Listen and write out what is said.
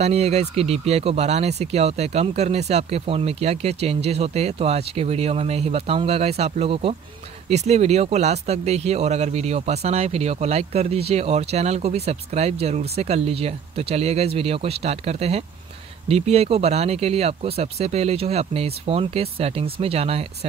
नहीं है गाइस कि DPI को बढ़ाने से क्या होता है, कम करने से आपके फ़ोन में क्या क्या चेंजेस होते हैं। तो आज के वीडियो में मैं ही बताऊंगा गाइस आप लोगों को, इसलिए वीडियो को लास्ट तक देखिए और अगर वीडियो पसंद आए वीडियो को लाइक कर दीजिए और चैनल को भी सब्सक्राइब जरूर से कर लीजिए। तो चलिए गाइस वीडियो को स्टार्ट करते हैं। DPI को बढ़ाने के लिए आपको सबसे पहले जो है अपने इस फ़ोन के सेटिंग्स में जाना है।